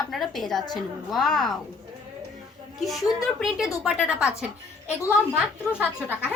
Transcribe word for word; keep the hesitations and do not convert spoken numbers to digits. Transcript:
আপনারা পেয়ে যাচ্ছেন। ওয়াও, কি সুন্দর প্রিন্টে দোপাট্টাটা পাচ্ছেন। এগুলো মাত্র সাতশো টাকা। হ্যাঁ।